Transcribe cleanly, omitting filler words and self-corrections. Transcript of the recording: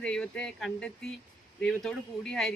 ദൈവത്തെ കണ്ടെത്തി ദൈവത്തോട് കൂടിയായിരിക്കും.